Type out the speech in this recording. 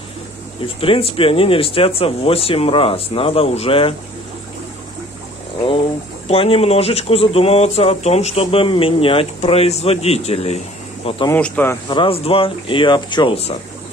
И в принципе они нерестятся в 8 раз. Надо уже понемножечку задумываться о том, чтобы менять производителей. Потому что раз-два и обчелся.